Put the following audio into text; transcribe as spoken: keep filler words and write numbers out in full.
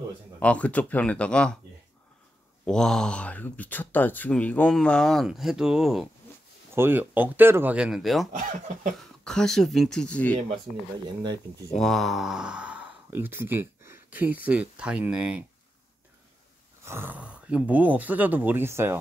놓을 생각이에요. 아, 그쪽 편에다가? 예. 와, 이거 미쳤다. 지금 이것만 해도 거의 억대로 가겠는데요? 카시오 빈티지. 예, 맞습니다. 옛날 빈티지. 와, 이거 두 개 케이스 다 있네. 하, 이거 뭐 없어져도 모르겠어요.